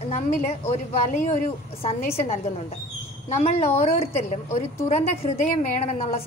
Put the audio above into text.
നമ്മിൽ ഒരു വലിയൊരു സന്ദേശം നൽകുന്നുണ്ട്. നമ്മൾ ഓരോരുത്തരിലും ഒരു തുറന്ന ഹൃദയം വേണമെന്നുള്ള.